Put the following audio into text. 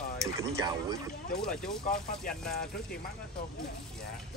Kính chào quý. Chú là chú có pháp danh trước khi mất đó cô. Dạ.